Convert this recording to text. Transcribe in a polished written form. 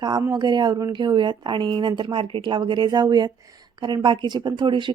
काम वगैरे आवरून घेऊयात आणि नंतर मार्केटला वगैरे जाऊयात, कारण बाकीची पण थोडीशी.